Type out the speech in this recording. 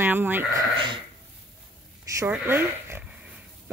Lamb Lake shortly.